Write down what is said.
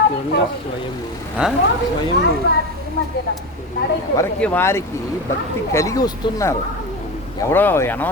ఆ? ఎవరికి వారికి భక్తి కలిగి వస్తున్నారు. ఎవడో.